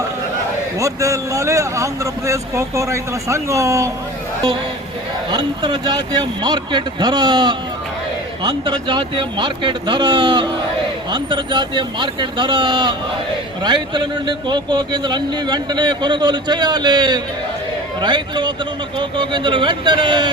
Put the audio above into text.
వర్ధిల్లాలి ఆంధ్రప్రదేశ్ కోకో రైతుల సంఘం. అంతర్జాతీయ మార్కెట్ ధర, అంతర్జాతీయ మార్కెట్ ధర, అంతర్జాతీయ మార్కెట్ ధర. రైతుల నుండి కోకో గింజలు అన్ని వెంటనే కొనుగోలు చేయాలి. రైతుల వద్ద ఉన్న కోకో గింజలు వెంటనే.